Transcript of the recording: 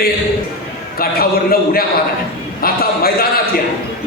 काठावरनं उड्या मारा, आता मैदानात या.